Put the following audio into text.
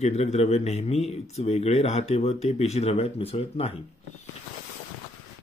केंद्रकद्रव्य नेहमीच वेगळे राहते व ते पेशीद्रव्यात मिसळत नाही.